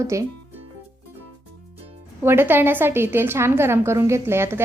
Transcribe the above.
होते. वडे तळण्यासाठी तेल छान गरम करून घेतलंय. आता.